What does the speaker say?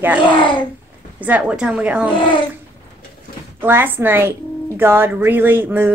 Got home. Is that what time we got home? Last night, God really moved.